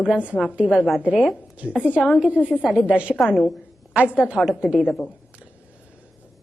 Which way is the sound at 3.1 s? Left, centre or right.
Centre.